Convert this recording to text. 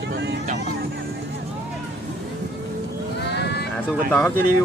สู้กันต่อครับ JDV.